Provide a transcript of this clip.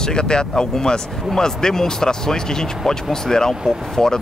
Chega até algumas demonstrações que a gente pode considerar um pouco fora.